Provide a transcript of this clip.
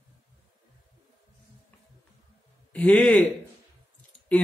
Hi.